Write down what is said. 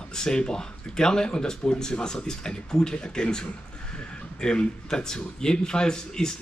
Selber gerne und das Bodenseewasser ist eine gute Ergänzung dazu. Jedenfalls ist